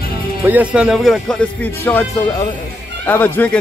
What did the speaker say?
But yes, family, we're gonna cut this feed short, so I have a drink.